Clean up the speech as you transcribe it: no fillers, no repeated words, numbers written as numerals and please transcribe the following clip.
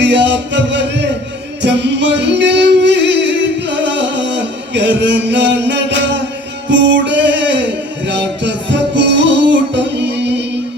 അറിയാത്തവരെ ചെമ്മണ്ണിൽ വീഴാൻ കരനട കൂടെ രാക്ഷസ കൂട്ടം.